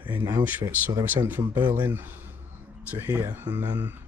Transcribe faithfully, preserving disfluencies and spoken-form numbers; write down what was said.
In Auschwitz. So they were sent from Berlin to here and then.